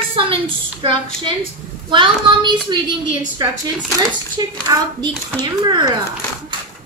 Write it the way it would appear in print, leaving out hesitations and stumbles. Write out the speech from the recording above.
Some instructions. While Mommy's reading the instructions, let's check out the camera.